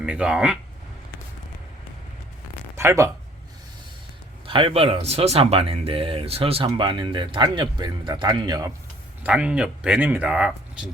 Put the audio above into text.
미금. 8번. 8번은 서산반인데 단엽밴입니다. 단엽밴입니다.